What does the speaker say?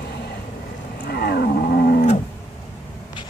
(no speech)